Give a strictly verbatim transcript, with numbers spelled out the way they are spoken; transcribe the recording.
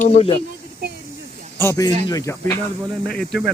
ഒന്നുമില്ല. ആ പേരും ചോദിക്കാം. പിന്നെ അതുപോലെ തന്നെ ഏറ്റവും.